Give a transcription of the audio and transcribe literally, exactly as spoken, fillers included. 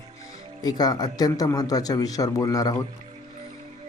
एका अत्यंत महत्त्वाच्या विषयावर बोलणार आहोत.